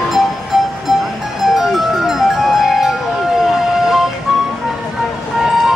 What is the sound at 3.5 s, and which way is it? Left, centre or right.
Vehicle, centre.